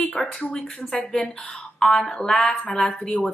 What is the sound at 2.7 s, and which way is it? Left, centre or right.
Speech, centre.